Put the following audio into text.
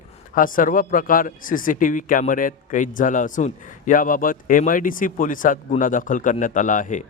हा सर्व प्रकार CCTV कॅमेऱ्यात कैद झाला असून याबाबत MIDC पोलिसात गुन्हा दाखल करण्यात आला आहे.